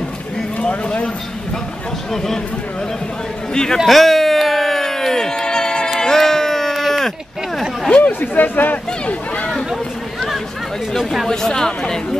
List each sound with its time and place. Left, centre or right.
0.6 s speech: left
3.7 s a sound: centre
8.0 s speech: left
11.0 s speech: centre
11.2 s speech: centre